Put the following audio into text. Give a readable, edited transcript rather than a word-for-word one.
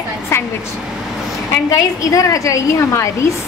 Sandwich. And guys इधर आ जाएगी हमारी।